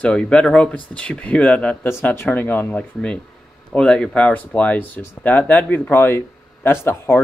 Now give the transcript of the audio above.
So you better hope it's the GPU that's not turning on, like for me, or that your power supply is just that'd be the probably, that's the